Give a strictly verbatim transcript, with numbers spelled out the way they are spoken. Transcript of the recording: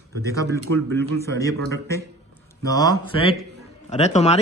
तो देखा बिल्कुल बिल्कुल बढ़िया प्रोडक्ट है। नो सेट, अरे तुम्हारे।